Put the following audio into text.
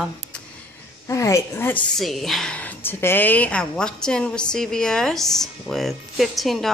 All right, let's see. Today I walked in with CVS with $15.